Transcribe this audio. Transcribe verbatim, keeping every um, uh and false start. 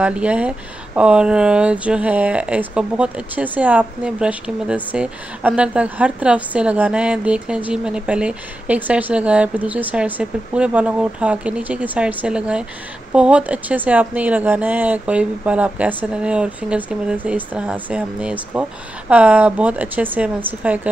लिया है और जो है इसको बहुत अच्छे से आपने ब्रश की मदद से अंदर तक हर तरफ से लगाना है। देख लें जी, मैंने पहले एक साइड से लगाया, फिर दूसरी साइड से, फिर पूरे बालों को उठा के नीचे की साइड से लगाएं। बहुत अच्छे से आपने ये लगाना है, कोई भी बाल आपका ऐसा न रहे। और फिंगर्स की मदद से इस तरह से हमने इसको आ, बहुत अच्छे से इमल्सीफाई कर।